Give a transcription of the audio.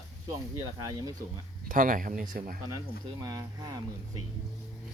ช่วงที่ราคายังไม่สูงอะ เท่าไหร่ครับนี่ซื้อมา ตอนนั้นผมซื้อมา54,000